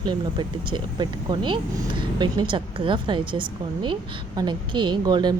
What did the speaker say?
ఫ్లేమ్లో పెట్టుకొని వీటిని చక్కగా ఫ్రై చేసుకోండి. మనకి గోల్డెన్.